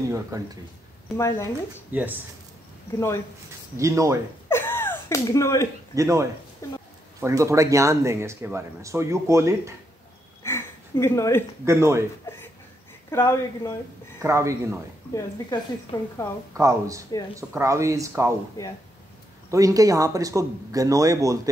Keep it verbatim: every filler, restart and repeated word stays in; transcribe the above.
In your country? In my language? Yes. Gnoj. Gnoj. Gnoj. Gnoj. और इनको थोड़ा ज्ञान देंगे इसके बारे में। So you call it Gnoj. Gnoj. Kravji gnoj. Kravi gnoj. Yes, because it's from cow. Cows. Yes. So kravi is cow. Yeah. तो इनके यहाँ पर इसको गनोए बोलते।